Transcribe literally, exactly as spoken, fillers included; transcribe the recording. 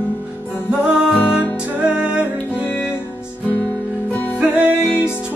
The Lord turn his face.